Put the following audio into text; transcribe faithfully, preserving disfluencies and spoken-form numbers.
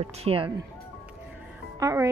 ten. All right.